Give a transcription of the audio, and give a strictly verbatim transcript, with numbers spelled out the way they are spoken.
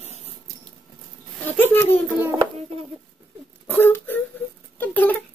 Click natin.